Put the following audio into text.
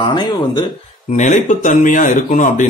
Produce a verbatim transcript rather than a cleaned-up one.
அணைவு வந்து நிலைப்புத்தன்மையா இருக்கணும் அப்படின்னு.